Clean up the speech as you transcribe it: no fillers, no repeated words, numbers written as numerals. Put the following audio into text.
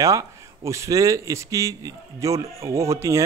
उससे इसकी जो वो होती हैं।